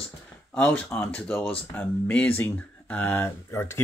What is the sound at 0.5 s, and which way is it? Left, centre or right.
Speech, centre.